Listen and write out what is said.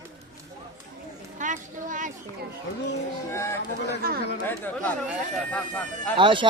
আচ্ছা।